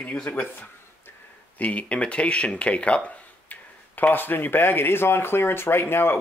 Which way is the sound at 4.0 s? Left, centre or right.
Left.